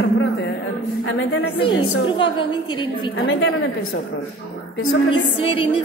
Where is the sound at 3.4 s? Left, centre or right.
Left.